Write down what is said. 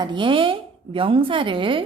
자리에 명사를.